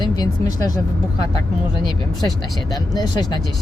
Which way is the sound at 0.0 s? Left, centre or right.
Centre.